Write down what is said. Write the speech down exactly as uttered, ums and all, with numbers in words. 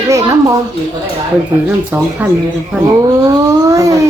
เลขน้ำบ่ เพิ่นถือน้ำสองพันสองพัน โอ้ย